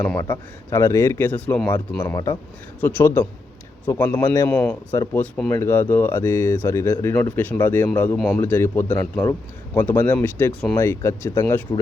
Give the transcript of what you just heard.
అనమాట. చాలా రేర్ కేసెస్లో మారుతుందన్నమాట. సో చూద్దాం. సో కొంతమంది ఏమో సార్ పోస్ట్పోన్మెంట్ కాదు అది, సారీ రీనోటిఫికేషన్ రాదు, ఏం రాదు, మామూలు జరిగిపోద్ది అని అంటున్నారు. కొంతమంది ఏమో మిస్టేక్స్ ఉన్నాయి ఖచ్చితంగా.